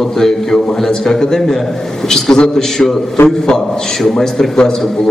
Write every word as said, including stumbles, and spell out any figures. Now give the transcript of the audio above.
Києво-Могилянська академія. Хочу сказати, що той факт, що майстер-класів було